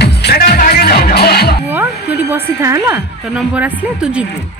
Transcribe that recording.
बेटा, आप आगे जाओ। ପୁଅ, ତୁ ଏଠି ବସିଥା ହେଲା, ତୋ ନମ୍ବର ଆସିଲେ ତୁ ଯିବୁ।